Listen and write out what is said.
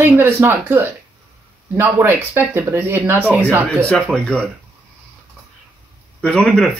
Saying that it's not good. Not what I expected, but it's not saying it's not good. It's definitely good. There's only been a